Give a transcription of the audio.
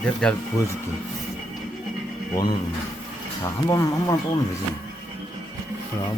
내가 보여줄게. 원으로. 자, 한 번 뽑으면 되지. 그래.